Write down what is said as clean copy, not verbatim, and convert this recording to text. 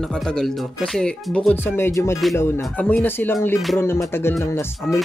Nakatagal to. Kasi bukod sa medyo madilaw na, amoy na silang libro na matagal nang amoy.